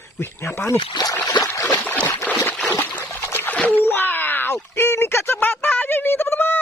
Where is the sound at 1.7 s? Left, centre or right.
Left.